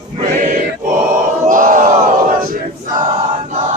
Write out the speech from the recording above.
Ми положим за.